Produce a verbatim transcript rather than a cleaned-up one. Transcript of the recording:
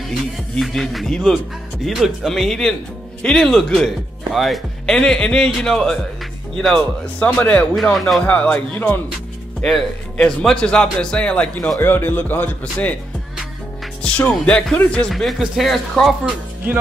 He he didn't. He looked. He looked. I mean, he didn't. He didn't look good. All right. And then and then you know, uh, you know, some of that we don't know how. Like, you don't. As much as I've been saying, like, you know, Errol didn't look a hundred percent. Shoot, that could have just been because Terence Crawford, you know.